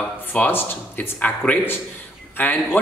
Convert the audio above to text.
fast, it's accurate, and what